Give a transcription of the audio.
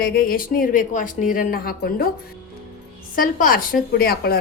ಎಷ್ಟು ನೀರು ಬೇಕೋ ಅಷ್ಟು ನೀರನ್ನು ಹಾಕ್ಕೊಂಡು ಸ್ವಲ್ಪ ಅರ್ಶಿನದ ಪುಡಿ ಹಾಕೊಳ್ಳೋಣ.